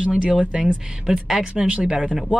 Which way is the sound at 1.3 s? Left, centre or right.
Right.